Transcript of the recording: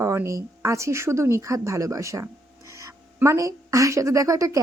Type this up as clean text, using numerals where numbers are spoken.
পাওয়া নেই, আছে শুধু নিখাত ভালোবাসা। মানে আর সাথে দেখো একটা।